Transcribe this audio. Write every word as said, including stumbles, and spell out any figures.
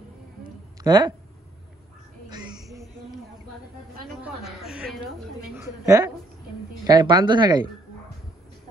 ହେଁ ହେଁ, କାଇଁ ପାନ ଦଶା କାଇଁ?